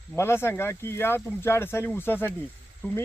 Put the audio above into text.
मला सांगा की या तुमच्या अडसाली ऊसासाठी तुम्ही.